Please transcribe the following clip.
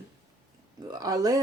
Але